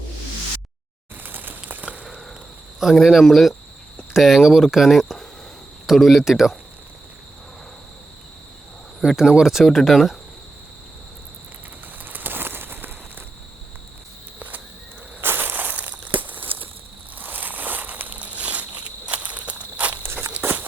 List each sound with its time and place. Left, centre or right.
1.2 s a sound: right
3.0 s speech: centre
9.0 s speech: centre
12.0 s bird: right
15.2 s crushing: right
15.5 s walk: right
17.2 s a sound: right
19.0 s walk: right
20.4 s a sound: right